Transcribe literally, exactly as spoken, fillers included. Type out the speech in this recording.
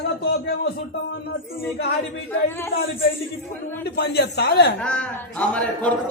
తోకేమో చుట్టం అన్నట్టు నీకు ఆడి బిడ్డ అయింది, దాని పెళ్లికి ఇప్పుడు నుండి పని చేస్తావే. ఆ, మరి కొడుకు.